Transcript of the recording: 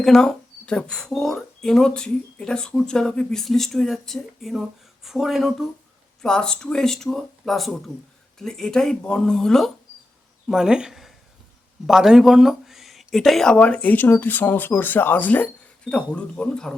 দেখে নাও, 4NO3 এটা সূর্যালোকে বিশ্লিষ্ট হয়ে যাচ্ছে, 4NO2 plus 2H2O plus O2। তাহলে এটাই বর্ণ হলো মানে বাদামি বর্ণ। এটাই আবার HNO3 সংস্পর্শে আসলে সেটা হলুদ বর্ণ ধারণ।